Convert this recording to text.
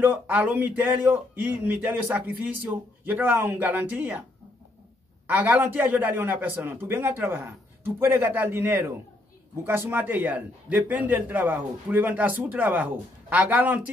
A lo misterio y misterio sacrificio. Yo trabajo en garantía. A garantía yo daría a una persona. Tú vienes a trabajar. Tú puedes gastar dinero, buscar su material. Depende del trabajo. Tú levantas su trabajo. A garantía.